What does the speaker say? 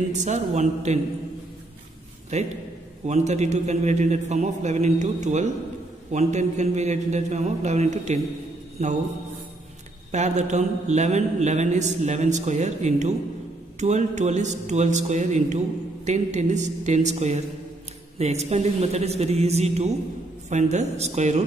10s are 110, right? 132 can be written in that form of 11 into 12. 110 can be written in that form of 11 into 10. Now pair the term 11 11 is 11 square into 12 12 is 12 square into 10 10 is 10 square. The expanding method is very easy to find the square root.